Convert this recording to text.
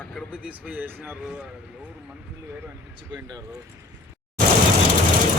అక్కడ పోయి తీసిపోయి వేసినారు. ఎవరు మనుషులు ఎవరు అనిపించిపోయింటారు.